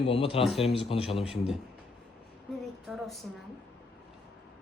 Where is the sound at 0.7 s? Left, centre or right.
Left.